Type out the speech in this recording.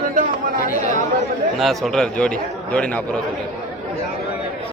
என்ன சொல்கிறாரு? ஜோடி ஜோடி 40 ரூபா சொல்கிறாரு.